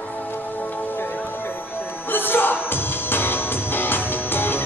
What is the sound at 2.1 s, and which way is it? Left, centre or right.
Music, left.